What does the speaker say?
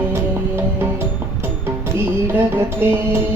பீடகத்தே.